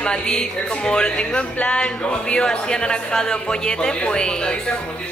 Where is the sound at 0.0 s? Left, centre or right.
Centre.